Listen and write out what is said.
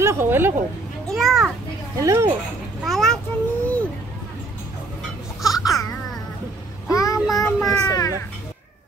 Hello হো, hello হো। Hello. Hello. ভালা আছো নি? মামা। মাশাআল্লাহ।